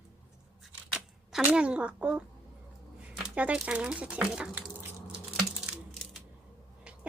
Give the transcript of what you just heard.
단면인 것 같고 8장이 한 세트입니다.